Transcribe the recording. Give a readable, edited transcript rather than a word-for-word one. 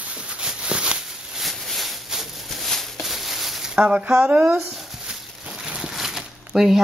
Avocados. We